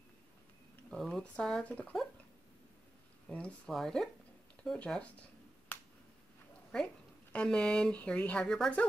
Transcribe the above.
Both sides of the clip and slide it to adjust. Right? And then here you have your Barkzilla.